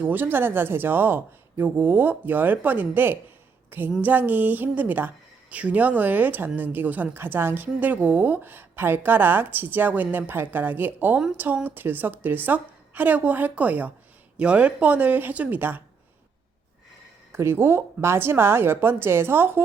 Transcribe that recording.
오줌 싸는 자세죠. 요거 10번인데 굉장히 힘듭니다. 균형을 잡는 게 우선 가장 힘들고 발가락, 지지하고 있는 발가락이 엄청 들썩들썩 하려고 할 거예요. 10번을 해줍니다. 그리고 마지막 10번째에서.